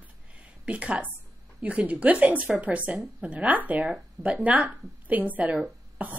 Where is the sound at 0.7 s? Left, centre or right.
Right.